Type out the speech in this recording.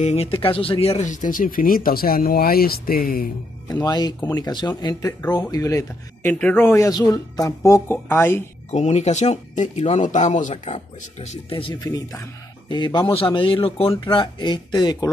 En este caso sería resistencia infinita, o sea, no hay comunicación entre rojo y violeta. Entre rojo y azul tampoco hay comunicación. Y lo anotamos acá, pues, resistencia infinita. Vamos a medirlo contra este de color.